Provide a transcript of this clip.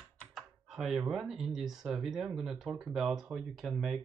Hi everyone, in this video I'm going to talk about how you can make